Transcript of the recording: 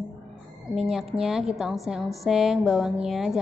Minyaknya kita oseng-oseng, bawangnya.